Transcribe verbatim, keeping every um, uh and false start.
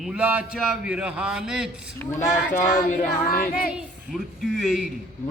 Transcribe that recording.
मुलाच्या विरहानेच मुलाच्या विरहानेच मृत्यू येईल.